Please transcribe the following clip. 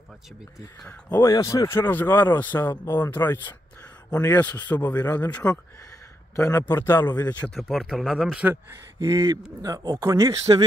Pa će biti kako. Ovo, ja sam jučer razgovarao sa ovom trojicom. Oni jesu stubovi Radničkog. To je na portalu, vidjet ćete portal, nadam se. I oko njih ste vi.